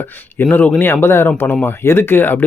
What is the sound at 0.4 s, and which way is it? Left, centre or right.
Speech, left.